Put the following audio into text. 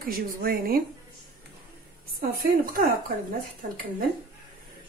كيجيو زوينين. صافي نبقى هكا البنات حتى نكمل.